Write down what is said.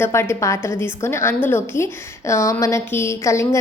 పాటి పాత్ర తీసుకొని అందులోకి మనకి కళింగ.